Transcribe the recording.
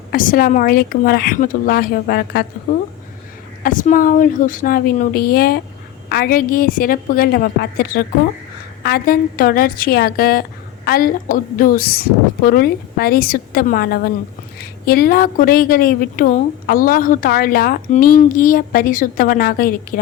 அஸ்ஸலாமு அலைக்கும் வரஹ்மத்துல்லாஹி வபரகாத்துஹு. அஸ்மாவுல் ஹுஸ்னாவினுடைய அழகிய சிறப்புகள் நம்ம பார்த்துட்ருக்கோம். அதன் தொடர்ச்சியாக அல் குத்தூஸ் பொருள் பரிசுத்தமானவன். எல்லா குறைகளை விட்டும் அல்லாஹு தாலா நீங்கிய பரிசுத்தவனாக இருக்கிறான்.